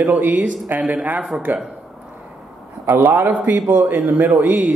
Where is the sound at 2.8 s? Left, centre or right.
Right.